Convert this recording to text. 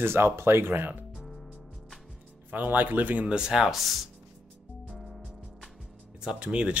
This is our playground. If I don't like living in this house, it's up to me to